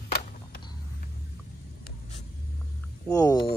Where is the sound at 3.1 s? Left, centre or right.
Centre.